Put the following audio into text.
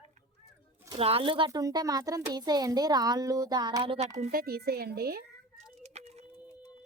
రాళ్ళు గట్టుంటే మాత్రం తీసేయండి, రాళ్ళు దారాలు గట్టుంటే తీసేయండి.